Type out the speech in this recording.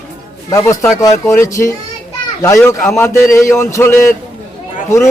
ব্যবস্থা করেছি। যাই হোক, আমাদের এই অঞ্চলের পুরুষ।